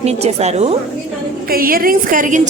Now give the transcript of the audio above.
ఇచ్చేసారు. ఇంకా ear rings కరిగించే.